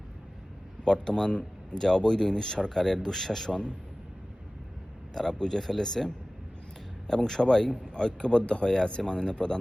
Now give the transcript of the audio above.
বর্তমান যে অবৈধ ইউনূস সরকারের দুঃশাসন তারা বুঝে ফেলেছে এবং সবাই ঐক্যবদ্ধ হয়ে আছে। মাননীয় প্রধান।